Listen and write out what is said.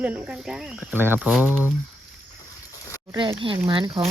ลุ้นนำกันจ้า ไปกันเลยครับผม แรกแหกหมานของ